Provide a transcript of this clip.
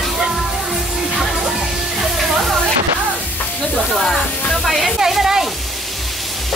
Nhảy vào đây.